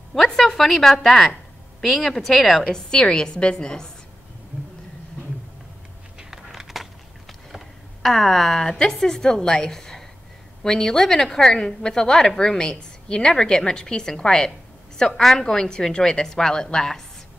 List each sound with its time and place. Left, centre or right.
0.1 s a woman's voice: centre
2.6 s a woman's voice: centre
6.1 s a sound: centre
10.6 s a woman's voice: centre